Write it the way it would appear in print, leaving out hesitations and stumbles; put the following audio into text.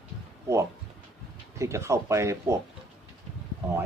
พวก ที่จะเข้าไปพวก หอย